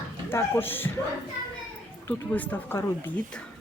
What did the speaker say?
Також тут виставка робіт.